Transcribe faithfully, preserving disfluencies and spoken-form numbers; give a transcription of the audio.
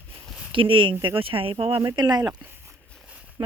กินเองแต่ก็ใช้เพราะว่าไม่เป็นไรหรอก